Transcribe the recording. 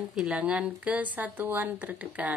Bilangan kesatuan terdekat.